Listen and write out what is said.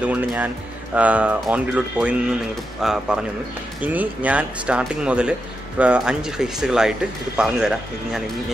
എന്തുകൊണ്ട് ഞാൻ ഓൺ ഗ്രിഡിലോട്ട് പോയെന്ന് നിങ്ങൾക്ക് പറഞ്ഞു തന്നു. ഇനി ഞാൻ സ്റ്റാർട്ടിങ് മുതൽ 5 ഫേസുകളായിട്ട് ഇത് പറഞ്ഞു തരാം. ഇത് ഞാൻ